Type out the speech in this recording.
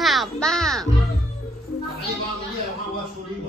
好棒！